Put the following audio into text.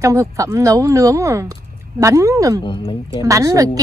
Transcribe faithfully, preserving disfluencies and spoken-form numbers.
Trong thực phẩm nấu nướng, bánh, Ừ, bánh kem, bánh rồi.